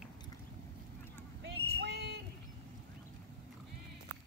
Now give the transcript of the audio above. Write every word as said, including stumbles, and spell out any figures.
Between.